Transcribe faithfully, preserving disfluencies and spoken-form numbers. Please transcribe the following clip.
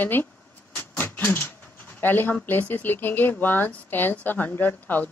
मैंने पहले हम प्लेसेस लिखेंगे, ones, tens, hundred, thousand.